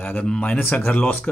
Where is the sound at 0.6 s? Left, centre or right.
Left.